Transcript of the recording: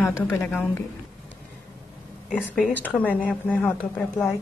हाथों पे लगाऊंगी। इस पेस्ट को मैंने अपने हाथों पे अप्लाई।